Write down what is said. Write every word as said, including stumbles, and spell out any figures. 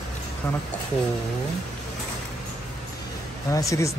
Kinda cool. And I see this.